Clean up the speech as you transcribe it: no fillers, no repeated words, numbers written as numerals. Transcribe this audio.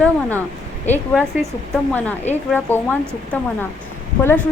म्हणा, एक वेळा श्री सुक्तम म्हणा, एक वेळा पवमान सुक्त म्हणा. फलश्रुती.